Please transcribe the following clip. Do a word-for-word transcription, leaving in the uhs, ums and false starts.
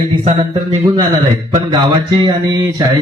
दिवसानंतर निघून जाणार आहेत, पण गावाचे आणि शाळेचे.